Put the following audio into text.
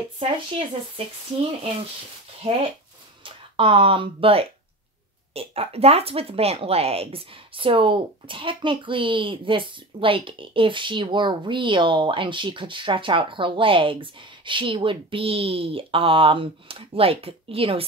It says she has a 16-inch kit, but that's with bent legs. So technically this, like, if she were real and she could stretch out her legs, she would be, like, you know,